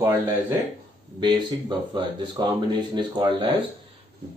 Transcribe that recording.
Called as a basic buffer. This combination is called as